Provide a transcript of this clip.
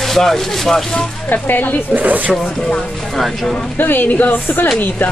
Vai, parti. Cappelli. Ho trovato. Domenico, su con la vita.